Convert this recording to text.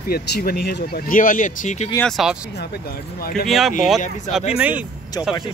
अच्छी बनी है चौपाटी। ये वाली अच्छी है क्योंकि यहाँ साफ, यहाँ पे गार्डन, क्योंकि यहाँ बहुत अभी नहीं चौपाटी।